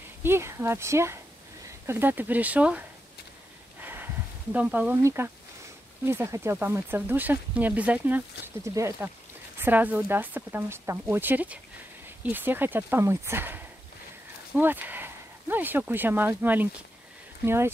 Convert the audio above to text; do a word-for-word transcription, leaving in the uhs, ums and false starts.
И вообще, когда ты пришел в дом паломника и захотел помыться в душе, не обязательно, что тебе это сразу удастся, потому что там очередь, и все хотят помыться. Вот. Ну, еще куча маленьких мелочей.